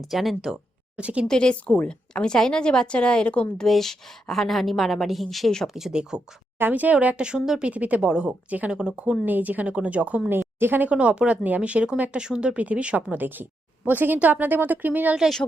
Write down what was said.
জানেন তো। বলছে কিন্তু এটা স্কুল, আমি চাই না যে বাচ্চারা এরকম দ্বেষ, হানাহানি, মারামারি, হিংসে এইসব কিছু দেখুক। আমি চাই ওরা একটা সুন্দর পৃথিবীতে বড় হোক, যেখানে কোনো খুন নেই, যেখানে কোনো জখম নেই, যেখানে কোনো অপরাধ নেই। আমি সেরকম একটা সুন্দর পৃথিবীর স্বপ্ন দেখি। বলছে কিন্তু আপনাদের মতো ক্রিমিনালরা এসব।